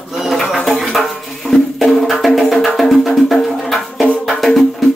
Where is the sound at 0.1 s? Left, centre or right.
Centre.